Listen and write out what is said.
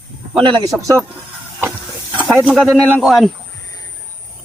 Mo na lang isupsop. Kahit man kadto nilang kuan.